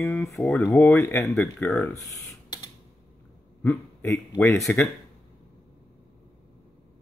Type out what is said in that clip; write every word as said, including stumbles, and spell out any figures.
For the boy and the girls. Hmm. Hey, wait a second.